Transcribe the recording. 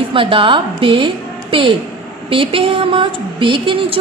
मदा बे पे, पे पे है हम आज, बे के नीचे।